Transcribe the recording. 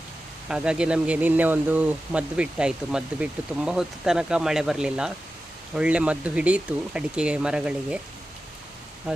ಹಾಗಾಗಿ ನಮಗೆ ನಿನ್ನೆ ಒಂದು ಮದ್ದು ಬಿಟ್ಟಾಯಿತು. ಮದ್ದು ಬಿಟ್ಟು ತುಂಬ ಹೊತ್ತು ತನಕ ಮಳೆ ಬರಲಿಲ್ಲ. ಒಳ್ಳೆ ಮದ್ದು ಹಿಡಿಯಿತು ಅಡಿಕೆ ಮರಗಳಿಗೆ.